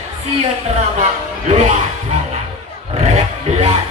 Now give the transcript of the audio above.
Sieun Rama. Wah, salah. Rek.